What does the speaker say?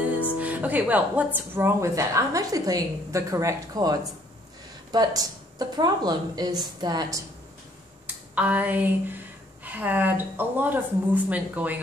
Okay, well, what's wrong with that? I'm actually playing the correct chords, but the problem is that I had a lot of movement going